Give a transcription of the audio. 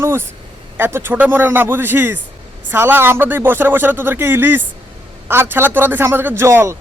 মানুষ এত ছোট মনের না, বুঝেছিস? শালা আমরা দিই বছরে বছরে তোদেরকে ইলিশ, আর শালা তোরা দিস আমাদেরকে জল।